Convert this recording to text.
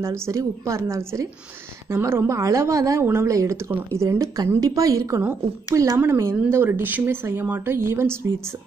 இருந்தாலும் சரி, உப்பாக இருந்தாலும் சரி, நம்ம ரொம்ப அளவாக தான் உணவில் எடுத்துக்கணும். இது ரெண்டும் கண்டிப்பாக இருக்கணும். உப்பு இல்லாமல் நம்ம எந்த ஒரு டிஷ்ஷுமே செய்ய மாட்டோம், ஈவன் ஸ்வீட்ஸ்.